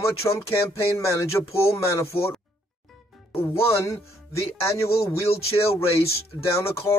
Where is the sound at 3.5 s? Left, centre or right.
Left.